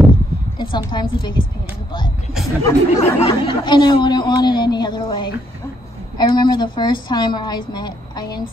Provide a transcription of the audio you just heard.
And sometimes the biggest pain in the butt. And I wouldn't want it any other way. I remember the first time our eyes met, I